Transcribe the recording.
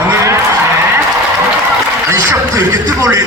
오늘 아니, 시작부터 이렇게 뜨거울.